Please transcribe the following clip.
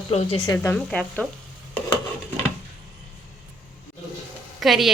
Close చేసేద్దాం క్యాప్తో. Curry.